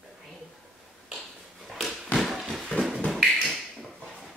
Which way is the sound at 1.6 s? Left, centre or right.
Centre.